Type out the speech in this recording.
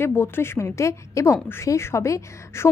32 মিনিটে এবং শেষ হবে।